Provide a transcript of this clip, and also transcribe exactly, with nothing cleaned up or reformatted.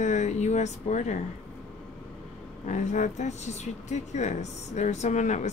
U S border. I thought, that's just ridiculous. There was someone that was